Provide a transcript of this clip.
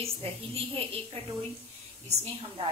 दही ली है एक कटोरी, इसमें हम डाल।